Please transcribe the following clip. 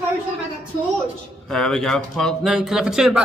We should have had that torch. There we go. Well, no, because if I turn back.